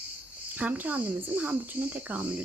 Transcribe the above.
Hem kendimizin hem bütünün tekamülü.